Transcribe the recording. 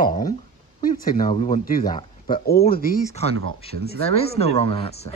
We would say, no, we wouldn't do that. But all of these kind of options, there is no wrong answer.